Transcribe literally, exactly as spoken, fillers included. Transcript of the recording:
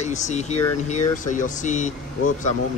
You see here and here, so you'll see, whoops, I'm opening.